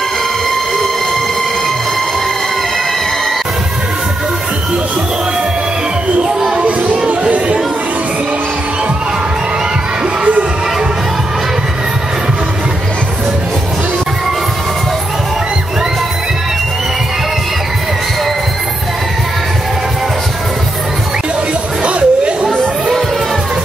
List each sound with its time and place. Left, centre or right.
6.6 s music: right
7.1 s chatter: right
21.8 s a sound: right